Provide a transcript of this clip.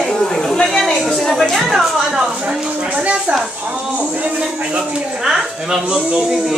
Ano lang yan eh? Gusto na ba yan o ano? Vanessa? Ha? Hey, Mom, look, go.